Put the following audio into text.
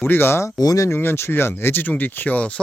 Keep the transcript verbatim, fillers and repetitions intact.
우리가 오 년, 육 년, 칠 년 애지중지 키워서.